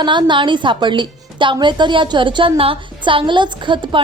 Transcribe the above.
नाणी सापडली. त्यामुळे तर या चर्चांना चांगलंच खतपाणी.